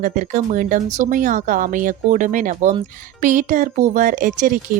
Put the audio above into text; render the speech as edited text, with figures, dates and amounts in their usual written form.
மீண்டும் சுமையாக அமையக்கூடும் எனவும் பீட்டர் பூவர் எச்சரிக்கை.